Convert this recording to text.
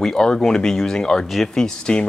We are going to be using our Jiffy steamer.